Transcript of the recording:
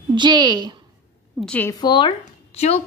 J. J for joker.